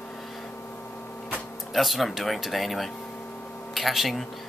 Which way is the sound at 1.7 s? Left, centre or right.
Centre.